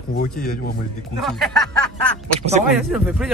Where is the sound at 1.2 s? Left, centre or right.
Centre.